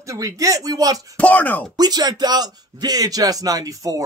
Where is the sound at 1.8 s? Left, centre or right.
Right.